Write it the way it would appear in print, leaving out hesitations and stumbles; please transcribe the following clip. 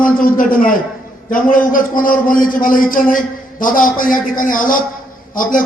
उद्घाटन आहे, त्यामुळे उगाच कोणावर बोलण्याची मला इच्छा नाही. दादा, आपण या ठिकाणी आलात, आपल्या.